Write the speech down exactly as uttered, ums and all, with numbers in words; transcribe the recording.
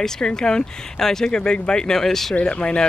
Ice cream cone, and I took a big bite and it went straight up my nose.